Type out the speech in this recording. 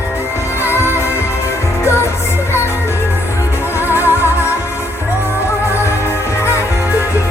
꽃이랍니다.